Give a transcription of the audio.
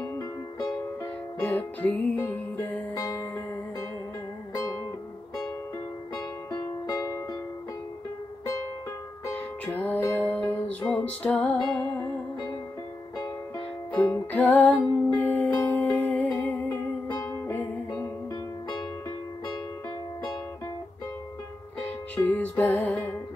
Depleted. Trials won't stop from coming. She's bad.